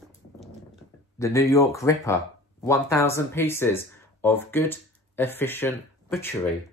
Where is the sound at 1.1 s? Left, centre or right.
Centre.